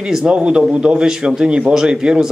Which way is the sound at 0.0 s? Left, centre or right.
Centre.